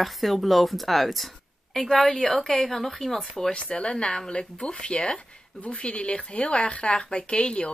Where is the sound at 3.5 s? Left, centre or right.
Left.